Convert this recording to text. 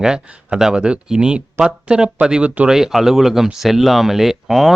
அதாவது இனி பத்திரப்பதிவுத்துறை அலுவலகம் செல்லாமலே.